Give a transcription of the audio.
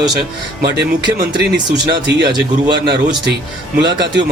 છે. માટે મુખ્યમંત્રીની સૂચનાથી આજે ગુરુવારના રોજથી મુલાકાતીઓ.